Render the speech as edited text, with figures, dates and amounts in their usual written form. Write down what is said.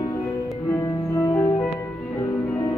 (no speech)